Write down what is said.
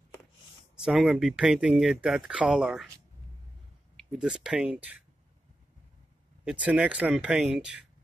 So I'm going to be painting it that color with this paint. It's an excellent paint.